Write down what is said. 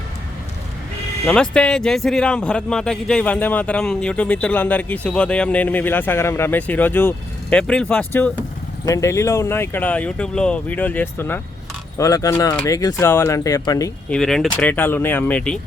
నమస్తే, జై శ్రీరామ్, భరత్ మాతాకి జై, వందే మాతరం. యూట్యూబ్ మిత్రులందరికీ శుభోదయం. నేను మీ విలాసాగరం రమేష్. ఈరోజు ఏప్రిల్ 1, నేను ఢిల్లీలో ఉన్నా. ఇక్కడ యూట్యూబ్లో వీడియోలు చేస్తున్నా. వాళ్ళకన్నా వెహికల్స్ కావాలంటే చెప్పండి. ఇవి రెండు క్రేటాలు ఉన్నాయి అమ్మేటి.